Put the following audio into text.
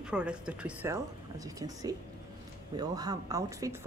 Products that we sell, as you can see, we all have outfits.